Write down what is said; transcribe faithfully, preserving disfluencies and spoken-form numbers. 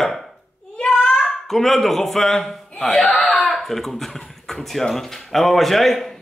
Ja! Kom je ook nog of... Uh... Ja! Kijk, daar komt, komt hij aan. Hè? En waar was jij?